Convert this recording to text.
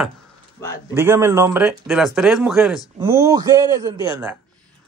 Dígame el nombre de las tres mujeres. Mujeres, entienda.